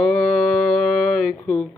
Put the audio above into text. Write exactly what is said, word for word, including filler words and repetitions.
আয়।